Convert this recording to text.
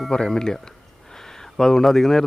പറയാൻ പറ്റില്ല. അപ്പോൾ അതുകൊണ്ട് അധികം നേരം.